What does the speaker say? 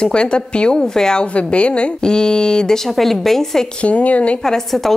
50 peel, UVA, UVB, né? E deixa a pele bem sequinha, nem parece que você tá